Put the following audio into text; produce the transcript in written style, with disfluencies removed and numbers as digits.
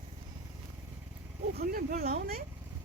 오, 강정 별 나오네?